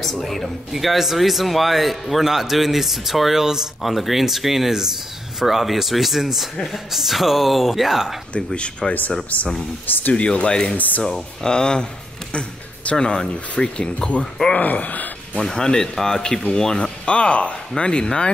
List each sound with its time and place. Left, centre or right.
0.0 s speech: centre
8.3 s speech: centre
9.3 s speech: left
10.1 s speech: left
10.8 s speech: left
11.4 s speech: centre
14.5 s speech: left
15.3 s speech: centre